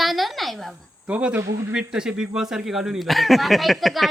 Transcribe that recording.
जाणार नाही बाबा. तो बघ, तो बुक बीट तसे बिग बॉस सारखी घालून इलो. माका एक तर.